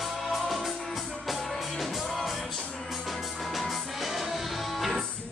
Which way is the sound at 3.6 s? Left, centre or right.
Centre.